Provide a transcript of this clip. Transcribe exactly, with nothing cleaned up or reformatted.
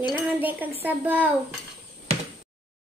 Ganahan di kag sabaw.